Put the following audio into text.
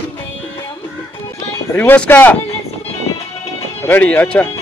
ریورس کا۔ ریڈی، اچھا۔